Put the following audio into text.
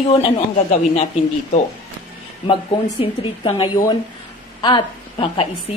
Ngayon, ano ang gagawin natin dito? Mag-concentrate ka ngayon at pakaisipin.